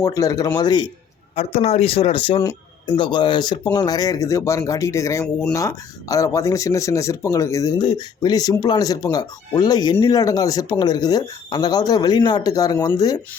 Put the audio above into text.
ஓட்டில் இருக்கிற மாதிரி அர்த்தநாரீஸ்வரர் சிவன் இந்த சிற்பங்கள் நிறைய இருக்குது பாருங்க, காட்டிக்கிட்டு இருக்கிறேன் ஒவ்வொன்றா. அதில் பார்த்தீங்கன்னா சின்ன சின்ன சிற்பங்கள் இருக்குது. இது வந்து வெளியே சிம்பிளான சிற்பங்கள், உள்ள எண்ணில் அடங்காத சிற்பங்கள் இருக்குது. அந்த காலத்தில் வெளிநாட்டுக்காரங்க வந்து.